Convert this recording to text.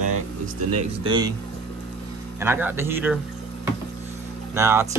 It's the next day, and I got the heater. Now, I